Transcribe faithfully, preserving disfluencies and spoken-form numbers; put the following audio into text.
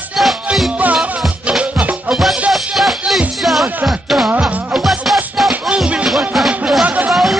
Stuff, Bebop? Uh, what's that stuff, Lisa? Uh, what's that stuff, Ubi? Talk about.